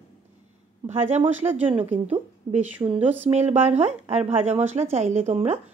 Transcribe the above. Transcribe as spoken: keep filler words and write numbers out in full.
ভাজা মশলার জন্য কিন্তু বেশ সুন্দর স্মেল বার হয়। আর ভাজা মশলা চাইলে তোমরা